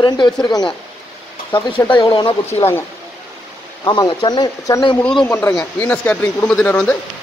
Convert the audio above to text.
ரெண்டு வச்சுருக்கோங்க. சஃபிஷியண்ட்டாக எவ்வளோ வேணால் குடிச்சிக்கலாங்க. ஆமாங்க, சென்னை முழுவதும் பண்ணுறேங்க. வீனஸ் கேட்ரிங் குடும்பத்தினர் வந்து.